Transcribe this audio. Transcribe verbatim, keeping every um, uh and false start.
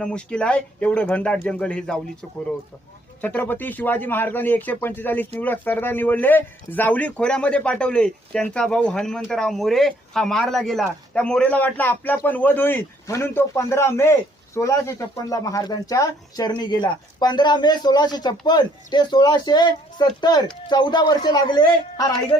मुश्किल आहे, एवढं घनदाट जंगल हे जावलीचं खोरं होतं. छत्रपती शिवाजी महाराजांनी एकशे पंचेचाळीस निवडक सरदार निवडले, जावली खोऱ्यामध्ये पाठवले. त्यांचा भाऊ हनुमंतराव मोरे हा मारला गेला. त्या मोरेला वाटलं आपला पण वध होईल, म्हणून तो पंधरा मे सोळाशे छप्पन ला महाराजांच्या चरणी गेला. पंधरा मे सोळाशे छप्पन ते सोळाशे सत्तर, चौदा वर्ष लागले हा रायगड.